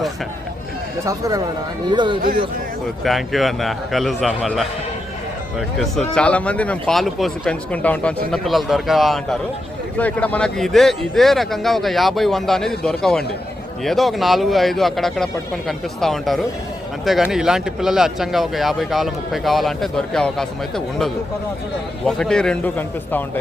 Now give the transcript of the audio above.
So thank you అన్న, కలుద్దాం మళ్ళా. ఓకే, సో చాలామంది మేము పాలు పోసి పెంచుకుంటా ఉంటాం, చిన్నపిల్లలు దొరకవా అంటారు. సో ఇక్కడ మనకి ఇదే రకంగా ఒక 50-100 అనేది దొరకవండి. ఏదో ఒక 4-5 అక్కడక్కడ పట్టుకొని కనిపిస్తూ ఉంటారు, అంతేగాని ఇలాంటి పిల్లలే అచ్చంగా ఒక 50 కావాలా 30 కావాలంటే దొరికే అవకాశం అయితే ఉండదు. 1-2 కనిపిస్తూ ఉంటాయి.